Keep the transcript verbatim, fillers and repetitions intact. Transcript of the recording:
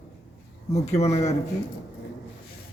ముఖ్యమంత్రి గారికి.